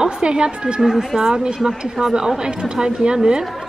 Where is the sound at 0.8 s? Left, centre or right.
Centre.